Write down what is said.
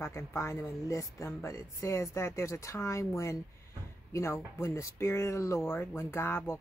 I can find them and list them, but it says that there's a time when, you know, when the Spirit of the Lord, when God will